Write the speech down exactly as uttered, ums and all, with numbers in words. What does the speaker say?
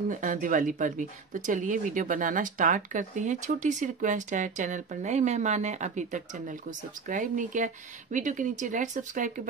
दिवाली पर भी। तो चलिए वीडियो बनाना स्टार्ट करते हैं। छोटी सी रिक्वेस्ट है, चैनल पर नए मेहमान हैं, अभी तक चैनल को सब्सक्राइब नहीं किया, वीडियो के नीचे रेड सब्सक्राइब के।